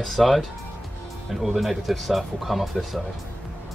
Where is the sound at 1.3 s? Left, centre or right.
Centre.